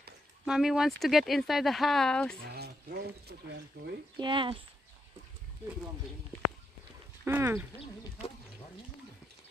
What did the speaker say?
Mommy wants to get inside the house. 아, 들어가고 싶어, 고양이? Yes. 들어가면 되겠네.